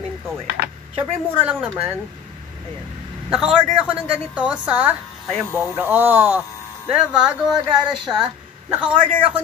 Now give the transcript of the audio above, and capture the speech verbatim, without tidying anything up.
To eh. Syempre, mura lang naman. Ayan. Naka-order ako ng ganito sa, ayan, bongga. Oh, diba? Gumagana siya. Naka-order ako.